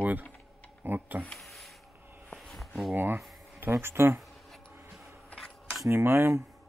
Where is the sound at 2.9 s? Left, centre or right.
Right.